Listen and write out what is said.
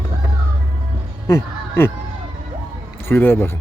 Hı, hı. Kuyruğa bakın.